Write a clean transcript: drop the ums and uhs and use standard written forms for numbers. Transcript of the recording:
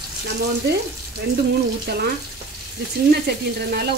நம்ம வந்து 2-3 ஊற்றலாம். இது சின்ன சட்டின்றதுனால.